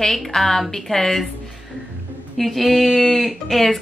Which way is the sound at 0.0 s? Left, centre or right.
Centre.